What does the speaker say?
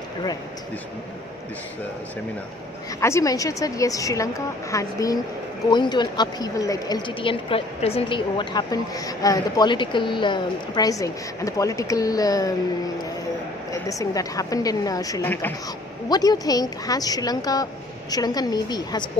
Right. This seminar. As you mentioned, sir, yes, Sri Lanka had been going to an upheaval like LTTE, and presently what happened, the political uprising and the political this thing that happened in Sri Lanka. What do you think, has Sri Lankan Navy has